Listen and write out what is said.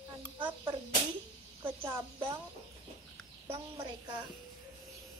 Tanpa pergi ke cabang bank mereka.